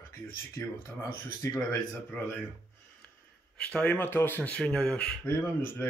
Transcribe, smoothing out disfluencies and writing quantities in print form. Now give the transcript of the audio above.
I očekivao, taman su stigle već za prodaju. Šta imate osim svinja još? Pa imam još dve.